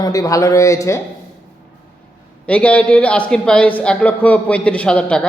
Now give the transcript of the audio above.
মোটামুটি ভালো রয়েছে। এই গাড়িটির আস্কিং প্রাইস 1,35,000 টাকা।